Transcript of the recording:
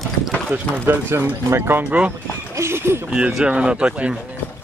Jesteśmy w delcie Mekongu i jedziemy na takim